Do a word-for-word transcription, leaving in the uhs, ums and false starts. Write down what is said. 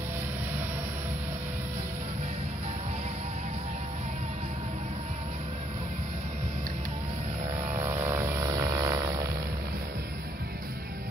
(no speech)